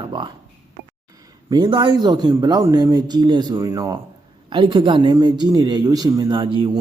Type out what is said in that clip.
ပါ။မင်းသားကြီးဇော်ခင်ဘလောက်နာမည်ကြီးလဲဆိုရင်တော့အဲ့ဒီခေတ်ကနာမည်ကြီးနေတဲ့ရုပ်ရှင်မင်းသားကြီး။